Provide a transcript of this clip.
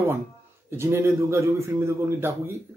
1 जिन्हें दूंगा जो भी फिल्में देखो उनकी डाकू की।